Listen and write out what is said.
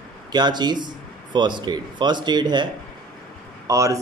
क्या चीज़? First aid. First aid है।